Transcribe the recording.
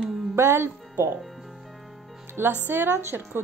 Un bel po'. La sera cerco